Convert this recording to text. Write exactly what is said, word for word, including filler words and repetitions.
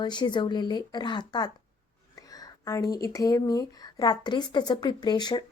शिजवलेले राहतात. आणि इथे मी रात्रीच त्याचं प्रिपरेशन.